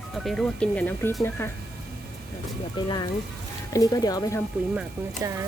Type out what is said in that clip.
เอาไปลวกกินกับน้ำพริกนะคะ เดี๋ยวไปล้าง อันนี้ก็เดี๋ยวเอาไปทำปุ๋ยหมักนะจ๊ะ